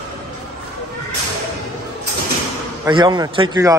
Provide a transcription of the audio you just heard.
Right here, I'm going to take you guys.